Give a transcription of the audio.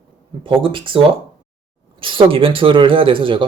Bug fix와 추석 이벤트를 해야 돼서 제가.